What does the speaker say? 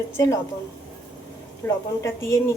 হচ্ছে লবণ। লবণটা দিয়ে।